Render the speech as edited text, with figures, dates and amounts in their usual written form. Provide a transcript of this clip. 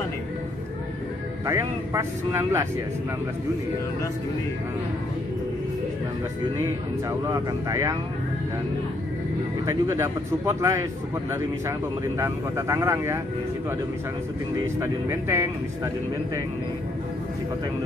Nih? Tayang pas 19 ya, 19 Juni ya. 19 Juni. 19 Juni insya Allah akan tayang, dan kita juga dapat support lah ya, support dari misalnya pemerintahan Kota Tangerang ya. Di situ ada misalnya syuting di Stadion Benteng, nih si kota yang